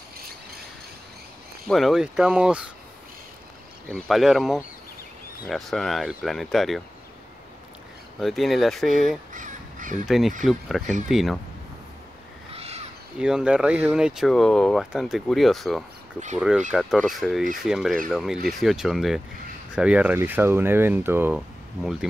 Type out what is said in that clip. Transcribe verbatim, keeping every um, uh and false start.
Bueno, hoy estamos en Palermo, en la zona del Planetario, donde tiene la sede el Tenis Club Argentino, y donde a raíz de un hecho bastante curioso que ocurrió el catorce de diciembre del dos mil dieciocho, donde se había realizado un evento multimedia.